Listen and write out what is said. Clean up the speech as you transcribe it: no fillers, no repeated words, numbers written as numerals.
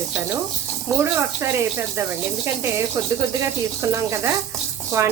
వేసాను. మూడు ఒకసారి వేపేద్దామండి, ఎందుకంటే కొద్ది కొద్దిగా తీసుకున్నాం కదా.